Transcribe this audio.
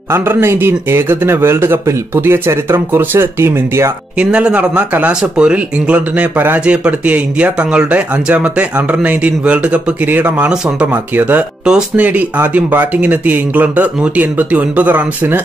Under-19 ഏകദിന world കപ്പിൽ പുതിയ ചരിത്രം കുറിച്ച് ടീം ഇന്ത്യ. ഇന്നലെ നടന്ന കലാശപ്പോരിൽ ഇംഗ്ലണ്ടിനെ പരാജയപ്പെടുത്തിയ ഇന്ത്യ തങ്ങളുടെ അഞ്ചാമത്തെ under-19 world cup കിരീടമാണ് സ്വന്തമാക്കിയത്. ടോസ് നേടി ആദ്യം ബാറ്റിംഗിനെത്തിയ ഇംഗ്ലണ്ട് 189 റൺസിന്